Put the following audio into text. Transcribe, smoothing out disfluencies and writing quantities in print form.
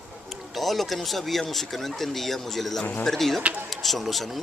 Todo lo que no sabíamos y que no entendíamos y el eslabón perdido son los Anunnaki.